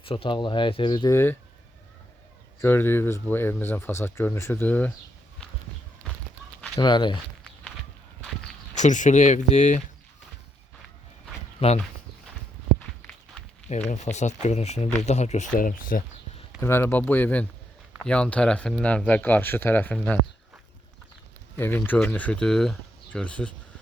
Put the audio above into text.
Üç otaqlı həyət evidir. Gördüyünüz bu evimizin fasad görünüşüdür. Deməli, kürsülü evdir. Mən evin fasad görünüşünü bir daha göstərim sizə. Deməli, bax bu evin yan tərəfindən və qarşı tərəfindən evin görünüşüdür. Görürsüz.